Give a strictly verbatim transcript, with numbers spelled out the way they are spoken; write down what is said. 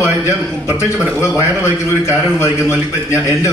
ഞാൻ പ്രത്യേകിച്ച് പറയാം, വയറ് വായിക്കുന്നു, ഒരു കാര്യം വായിക്കുന്നു, അല്ലെങ്കിൽ ഞാൻ എന്റെ.